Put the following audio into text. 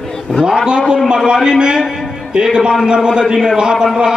राघोपुर मरवारी में एक बांध नर्मदा जी में वहां बन रहा।